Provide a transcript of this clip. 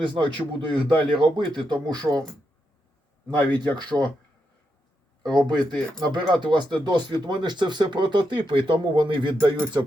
Не знаю, чи буду їх далі робити, тому що навіть якщо робити, набирати власне досвід, у мене ж це все прототипи, і тому вони віддаються.